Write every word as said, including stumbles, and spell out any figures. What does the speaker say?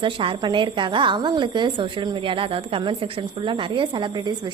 Share பண்ணியிருக்காங்க. அவங்களுக்கு social மீடியாவில், அதாவது கமெண்ட் செக்ஷன் ஃபுல்லாக நிறைய செலிபிரிட்டிஸ்.